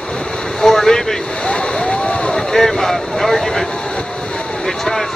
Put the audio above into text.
Before leaving, it became an argument. They